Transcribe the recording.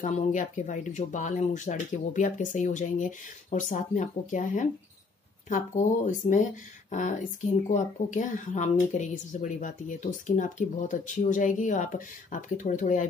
कम होंगे, आपके वाइट जो बाल हैं मूछ दाढ़ी के वो भी आपके सही हो जाएंगे। और साथ में आपको क्या है, आपको इसमें स्किन को आपको क्या हार्म नहीं करेगी, सबसे बड़ी बात ये। तो स्किन आपकी बहुत अच्छी हो जाएगी। आपके थोड़े थोड़े।